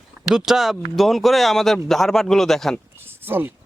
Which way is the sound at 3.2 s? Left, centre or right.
Right.